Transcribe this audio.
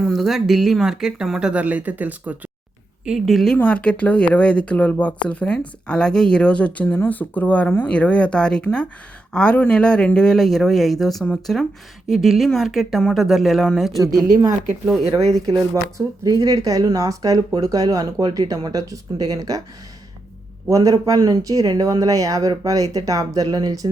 ముందుగా Delhi market tomato ధరలు అయితే తెలుసుకోవచ్చు. ఈ ఢిల్లీ మార్కెట్లో 25 కిలోల బాక్సులు ఫ్రెండ్స్. అలాగే ఈరోజు వచ్చిందను శుక్రవారము 20వ తారీఖున 6వ నెల 2025 సంవత్సరం. ఈ ఢిల్లీ మార్కెట్ టమోటా ధరలు ఎలా ఉన్నాయో ఈ ఢిల్లీ మార్కెట్లో 25 కిలోల బాక్సు 3 గ్రేడ్ కాయలు, నాసుకాయలు, పొడికాయలు, అన్క్వాలిటీ టమోటా చూసుకుంటే కనుక 100 రూపాయల నుంచి 250 రూపాయలు అయితే టాప్ ధరలో నిలిచింది.